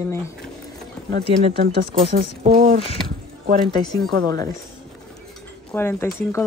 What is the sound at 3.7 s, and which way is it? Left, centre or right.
Speech, centre.